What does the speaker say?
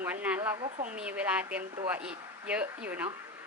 วันนั้นเราก็คงมีเวลาเตรียมตัวอีกเยอะอยู่เนาะ